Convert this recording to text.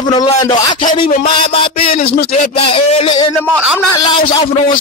Orlando. I can't even mind my business, Mr. FBI, early in the morning. I'm not lost off of the.